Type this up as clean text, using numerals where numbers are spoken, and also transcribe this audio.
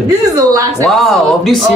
This is the last episode of this